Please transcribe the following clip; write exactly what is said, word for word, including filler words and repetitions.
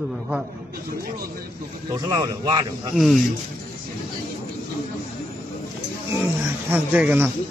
四百块。都是老的，挖着。嗯。嗯，看这个呢。